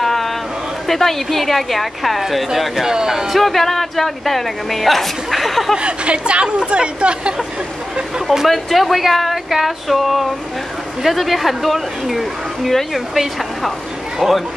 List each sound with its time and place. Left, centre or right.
0.0 s a sound: centre
0.8 s speech: centre
2.9 s speech: centre
3.3 s speech: centre
5.8 s speech: right
8.3 s speech: centre